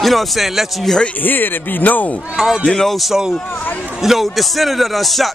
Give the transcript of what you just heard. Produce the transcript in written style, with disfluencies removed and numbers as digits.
You know what I'm saying? Let you hear it and be known. All day. You know, so, you know, the senator done shot.